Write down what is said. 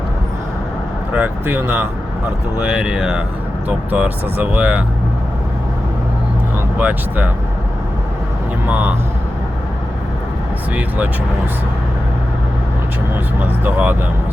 Реактивна артилерія, тобто РСЗВ. От бачите, нема світла чомусь. Ну, чомусь ми здогадуємось.